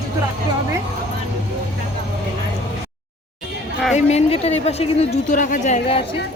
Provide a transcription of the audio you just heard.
জুতো রাখতে হবে। এই মেন গেটের এপাশে কিন্তু জুতো রাখার জায়গা আছে।